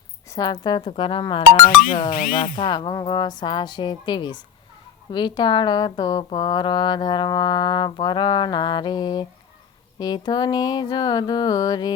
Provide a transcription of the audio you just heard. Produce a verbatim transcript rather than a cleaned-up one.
सार्थ तुकाराम महाराज गाथा अभंग सहाशे तेवीस. विटाळ तो परधर्म परनारी, इथोनी जो दुरी.